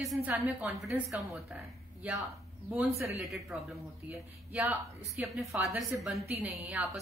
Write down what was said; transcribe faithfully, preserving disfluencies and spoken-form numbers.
जिस इंसान में कॉन्फिडेंस कम होता है या बोन से रिलेटेड प्रॉब्लम होती है या उसकी अपने फादर से बनती नहीं है आपस।